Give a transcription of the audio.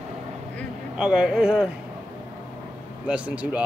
Okay, here. Less than $2.